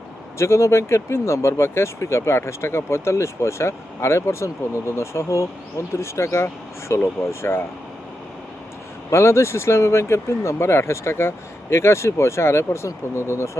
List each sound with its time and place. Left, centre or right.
0.3 s speech: left
9.0 s speech: left